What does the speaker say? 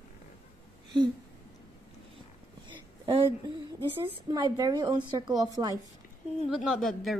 This is my very own circle of life. But not that very.